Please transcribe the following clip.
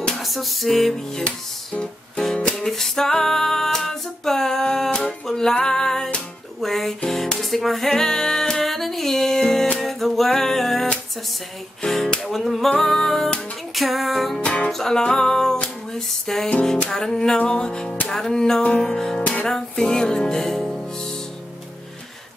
Why so serious? Baby, the stars above will light the way. Just take my hand and hear the words I say. That when the morning comes, I'll always stay. Gotta know that I'm feeling this.